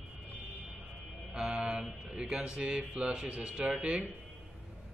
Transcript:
And you can see flash is starting.